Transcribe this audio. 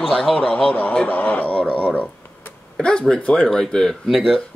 Was like, hold on, hold on, hold on, hold on, hold on, hold on. And that's Ric Flair right there. Nigga.